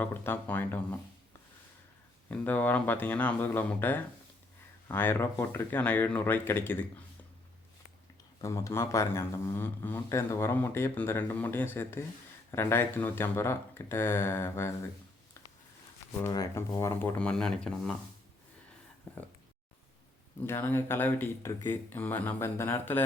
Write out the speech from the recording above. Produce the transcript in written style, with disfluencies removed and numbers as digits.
கொடுத்தா வாங்கிட்டு வந்தோம். இந்த உரம் பார்த்தீங்கன்னா 50 கிலோ மூட்டை 1000 ரூபா போட்டிருக்கு. ஆனால் 700 ரூவாய்க்கு கிடைக்கிது. இப்போ மொத்தமாக பாருங்கள், அந்த மூட்டை, இந்த உரம் மூட்டையே இப்போ இந்த ரெண்டு மூட்டையும் சேர்த்து 2150 ரூபா கிட்ட வருது. ஒரு ஐட்டம் இப்போ உரம் போட்டு மண் அணைக்கணும்னா ஜனங்க களை வெட்டிக்கிட்டு இருக்கு. நம்ம இந்த நேரத்தில்.